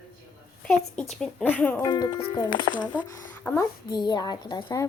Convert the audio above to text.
PES 2019 koymuşum adı. Ama değil arkadaşlar.